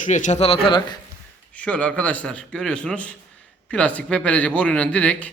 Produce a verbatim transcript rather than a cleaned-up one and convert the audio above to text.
Şuraya çatal atarak şöyle arkadaşlar görüyorsunuz. Plastik P P L C boruyla direkt.